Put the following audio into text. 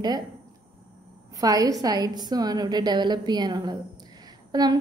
5 സൈറ്റ്സുമാണ് ഇവിടെ ഡെവലപ്പ് ചെയ്യാനുള്ളത്. അപ്പോൾ നമുക്ക്